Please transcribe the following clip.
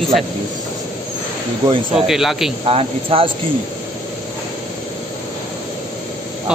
Like this. You go inside. Okay, locking. And it has key.